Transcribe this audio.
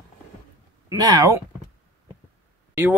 Now, you